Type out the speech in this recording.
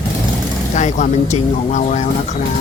ใกล้ความเป็นจริงของเราแล้วนะครับ